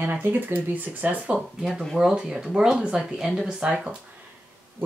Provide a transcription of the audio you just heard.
And I think it's going to be successful. You have the World here. The World is like the end of a cycle.